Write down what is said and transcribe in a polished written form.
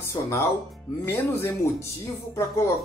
Racional, menos emotivo, para colocar.